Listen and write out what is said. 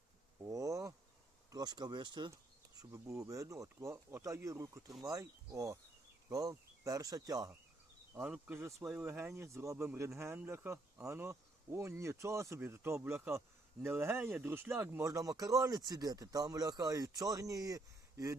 О, трошки вище, щоб було видно. Отак і руку тримай. О, то перша тяга. Ану, покажи свої легені, зробимо рентген, бляха. Ану. О, нічого собі, то, бляха, не легені, друшляк, можна макарони цідити. Там, бляха, і чорні, і.